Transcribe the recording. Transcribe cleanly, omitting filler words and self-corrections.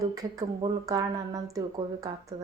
ದುಃಖಕ್ಕೆ ಮೂಲ ಕಾರಣ ಅನ್ನೋದು ತಿಳ್ಕೊಬೇಕಾಗ್ತದೆ.